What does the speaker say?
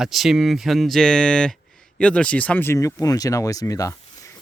아침 현재 8시 36분을 지나고 있습니다.